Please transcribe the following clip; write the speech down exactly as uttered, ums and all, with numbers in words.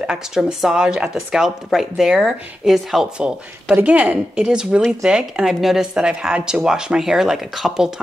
Extra massage at the scalp right there is helpful. But again, it is really thick, and I've noticed that I've had to wash my hair like a couple times.